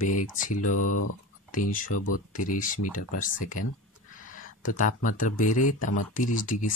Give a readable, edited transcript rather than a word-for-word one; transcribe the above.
বেগ ছিল 332 metre per second. তো তাপমাত্রা বেড়ে আমার 30 ডিগ্রি।